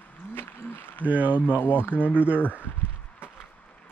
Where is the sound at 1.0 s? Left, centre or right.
Right.